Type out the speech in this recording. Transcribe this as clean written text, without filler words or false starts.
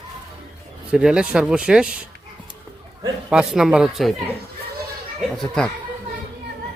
সিরিয়ালের সর্বশেষ 5 নাম্বার হচ্ছে এটা। আচ্ছা থাক।